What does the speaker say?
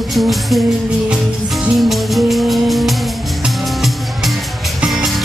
Feliz de mulher.